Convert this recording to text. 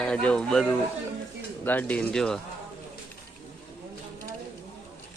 જો બધું ગાડી જો.